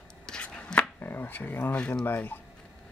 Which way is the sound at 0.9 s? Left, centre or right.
Left.